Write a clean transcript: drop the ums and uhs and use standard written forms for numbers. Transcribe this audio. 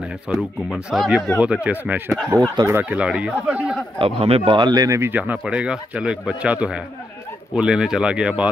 है फारूक गुमन साहब, ये बहुत अच्छे स्मैशर, बहुत तगड़ा खिलाड़ी है। अब हमें बाल लेने भी जाना पड़ेगा। चलो एक बच्चा तो है, वो लेने चला गया बाल।